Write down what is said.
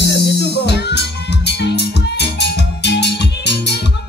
Pitufo.